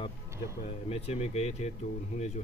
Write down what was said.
जब MHA में गए थे तो उन्होंने जो।